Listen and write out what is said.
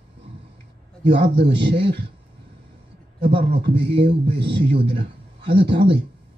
قد يعظم الشيخ بالتبرك به وبالسجود له، هذا تعظيم.